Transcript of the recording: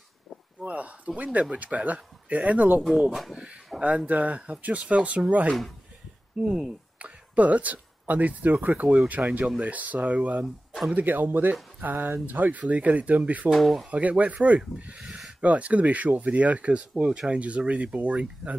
Well, the wind ain't much better. It ain't a lot warmer, and I've just felt some rain. But I need to do a quick oil change on this, so I'm going to get on with it and hopefully get it done before I get wet through. Right, it's going to be a short video because oil changes are really boring and